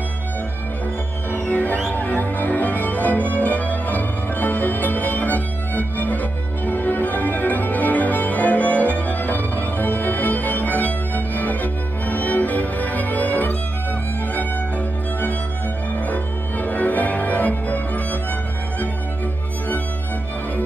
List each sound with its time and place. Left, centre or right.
1.3 s music: left
16.1 s music: left